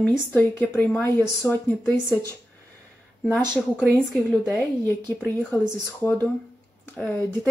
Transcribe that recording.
Місто, яке приймає сотні тисяч наших українських людей, які приїхали зі Сходу, дітей.